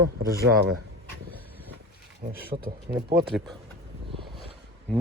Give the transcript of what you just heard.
Ржаве. Ну що то, не потріб.